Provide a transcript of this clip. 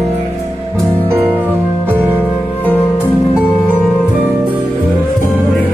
(no speech)